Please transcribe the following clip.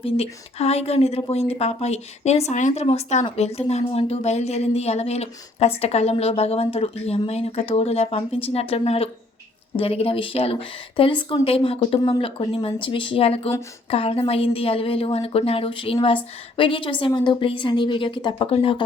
హాయిగా నిద్రపోయింది పాపాయి. నేను సాయంత్రం వస్తాను, వెళ్తున్నాను అంటూ బయలుదేరింది అలవేలు. కష్టకాలంలో భగవంతుడు ఈ అమ్మాయిని ఒక తోడులా పంపించినట్లున్నాడు. జరిగిన విషయాలు తెలుసుకుంటే మా కుటుంబంలో కొన్ని మంచి విషయాలకు కారణమైంది అలివేలు అనుకున్నాడు శ్రీనివాస్. వీడియో చూసే ముందు ప్లీజ్ అండి, వీడియోకి తప్పకుండా ఒక